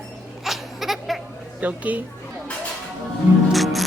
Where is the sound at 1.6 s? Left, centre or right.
Centre.